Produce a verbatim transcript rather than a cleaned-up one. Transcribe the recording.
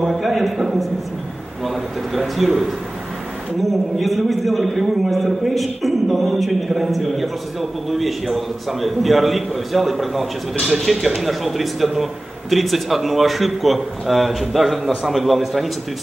Помогает в каком смысле? Ну, она как-то это гарантирует. Ну, если вы сделали кривую master page, то она ничего не гарантирует. Я просто сделал подлую вещь. Я вот этот самый P R lib взял и прогнал через W три C checker и нашел тридцать одну, тридцать одну ошибку, значит, даже на самой главной странице. тридцать.